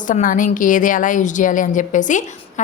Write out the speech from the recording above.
చూస్తున్నాను ఇంక ఏది ఎలా యూజ్ చేయాలి అని చెప్పేసి.